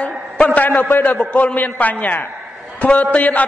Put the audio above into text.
ប៉ុន្តែនៅពេលដែលបុគ្គលមានបញ្ញាធ្វើទានអត់។